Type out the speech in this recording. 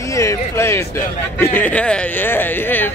He ain't playing though. Yeah, he ain't.